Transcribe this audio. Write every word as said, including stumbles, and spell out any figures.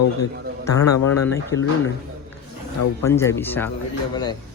આવું કંઈક ધાણા વાણા નાખેલું ને, આવું પંજાબી શાક.